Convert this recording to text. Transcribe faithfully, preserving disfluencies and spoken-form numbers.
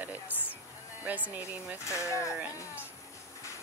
That it's resonating with her and.